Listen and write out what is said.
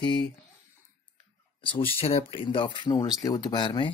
थी। So she slept in the afternoon, इसलिए वो दोपहर में।